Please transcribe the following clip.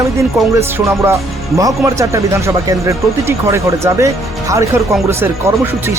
আগামী দিন কংগ্রেস সোনামুড়া মহকুমার 4টা বিধানসভা কেন্দ্রের প্রতিটি ঘরে ঘরে যাবে। হর ঘর কংগ্রেসের কর্মসূচি।